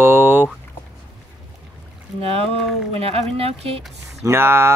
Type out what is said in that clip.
No, we're not having no kits. No.